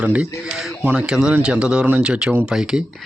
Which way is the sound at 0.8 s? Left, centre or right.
Right.